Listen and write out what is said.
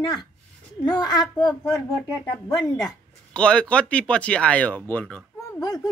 नआएको पर्बोटे त बन्द। कति पछि आयो बोल्नु?